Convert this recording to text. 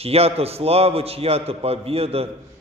Чья-то слава, чья-то победа.